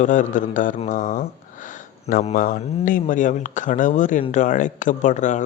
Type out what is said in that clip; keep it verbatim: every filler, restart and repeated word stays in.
இருந்திருந்தார்னா நம்ம அன்னை மரியாவின் கணவர் என்று அழைக்கப்படுற.